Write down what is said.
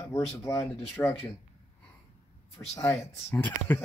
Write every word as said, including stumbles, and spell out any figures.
We're supplying the destruction for science.